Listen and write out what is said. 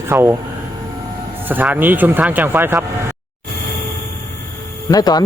เข้า สถานีชุมทางแก่งควายครับ ในตอน